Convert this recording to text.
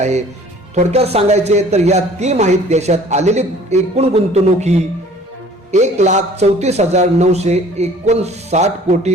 आहे. थोडक्यात सांगायचे तर या तिमाहीत देशात आलेली एकूण गुंतवणूक ही 1,34,959 कोटी.